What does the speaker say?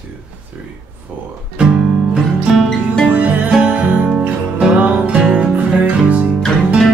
2, 3, 4. You went along go crazy.